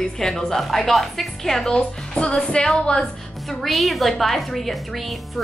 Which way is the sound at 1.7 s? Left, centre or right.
Left.